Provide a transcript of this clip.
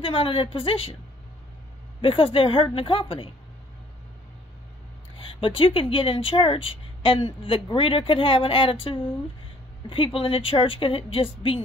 Them out of that position because they're hurting the company. But you can get in church and the greeter could have an attitude. People in the church could just be